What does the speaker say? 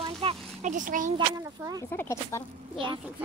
Ones that are just laying down on the floor. Is that a ketchup bottle? Yeah, I think so.